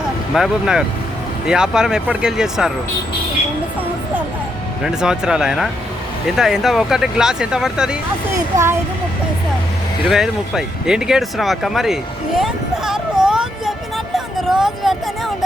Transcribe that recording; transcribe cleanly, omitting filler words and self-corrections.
మహబూబ్ నగర్. ఈ వ్యాపారం ఎప్పటికెళ్ళి చేస్తారు? 2 సంవత్సరాలు. 2 సంవత్సరాలు ఆయన. ఎంత ఒకటి గ్లాస్ ఎంత పడుతుంది? 25, 30 సార్. 25, 30. ఏంటికి ఏడుస్తున్నావు అక్క మరి? ఏం సార్, రోజు చెప్పినట్టే ఉంది, రోజు పెడతానే.